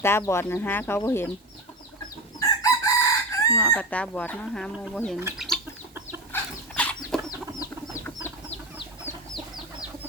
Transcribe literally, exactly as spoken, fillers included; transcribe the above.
ตาบอดนะหาเขาบ่เห็น เงาะกับตาบอดเนาะหาหมูบ่เห็น